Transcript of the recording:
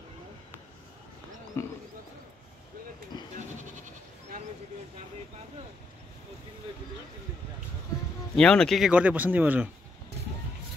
यहाँ आउन, के के गर्दै बस्छ नि तिमीहरू?